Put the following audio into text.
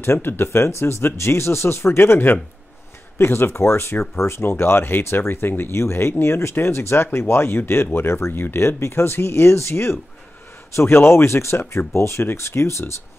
Attempted defense is that Jesus has forgiven him. Because, of course, your personal God hates everything that you hate, and he understands exactly why you did whatever you did, because he is you. So he'll always accept your bullshit excuses.